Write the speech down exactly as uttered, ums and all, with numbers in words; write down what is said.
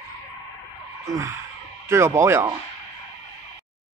嗯，这要保养。